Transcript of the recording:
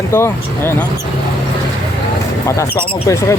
Ito, ayan oh. Mataas pa ako magpwesto kay.